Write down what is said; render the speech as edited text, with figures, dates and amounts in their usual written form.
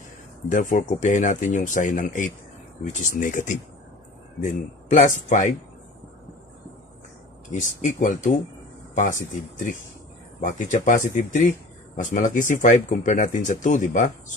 Therefore, kopyahin natin yung sign ng 8, which is negative. Then, plus 5 is equal to positive 3. Bakit siya positive 3? Mas malaki si 5 compare natin sa 2, di ba?